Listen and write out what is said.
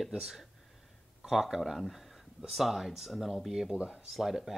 Get this caulk out on the sides, and then I'll be able to slide it back.